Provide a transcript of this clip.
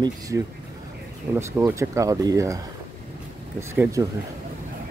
Meet you. So let's go check out the schedule here.